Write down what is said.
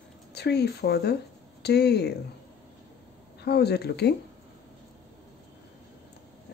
3 for the tail. How is it looking?